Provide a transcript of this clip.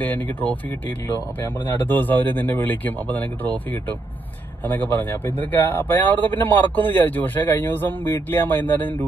എനിക്ക് ട്രോഫി കിട്ടിയില്ലല്ലോ. അപ്പോൾ ഞാൻ പറഞ്ഞു അടുത്ത ദിവസം അവർ നിന്നെ വിളിക്കും, അപ്പോൾ നിനക്ക് ട്രോഫി കിട്ടും എന്നൊക്കെ പറഞ്ഞു. അപ്പോൾ ഇന്നൊക്കെ അപ്പോൾ ഞാൻ അവരുടെ പിന്നെ മറക്കുമെന്ന് വിചാരിച്ചു. പക്ഷേ കഴിഞ്ഞ ദിവസം വീട്ടിൽ ഞാൻ വൈകുന്നേരം